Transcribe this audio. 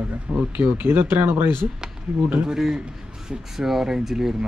Okay okay. ഇത് എത്രയാണ് price ഈ ബൂട്ടിന്? ഒരു 6 ആ റേഞ്ചിൽ വരുന്ന.